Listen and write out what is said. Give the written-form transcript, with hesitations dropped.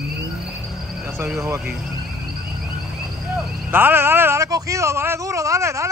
Ya se vio aquí. Dale, dale, dale cogido, dale duro, dale, dale.